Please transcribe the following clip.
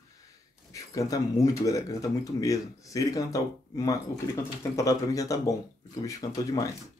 O bicho canta muito, galera, canta muito mesmo. Se ele cantar o que ele cantou essa temporada, pra mim já tá bom, porque o bicho cantou demais.